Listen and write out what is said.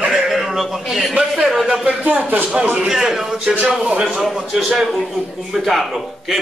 Non lo contiene. Ma il ferro è dappertutto, scusami, se c'è un metallo che è